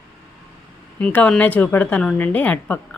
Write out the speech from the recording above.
ఇంకా ఉన్నాయి చూపెడతాను ఉండండి. అటుపక్క.